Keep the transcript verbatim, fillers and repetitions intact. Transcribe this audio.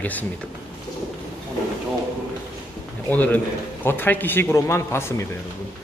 알겠습니다. 오늘은 조금 오늘은 겉핥기식으로만 봤습니다, 여러분.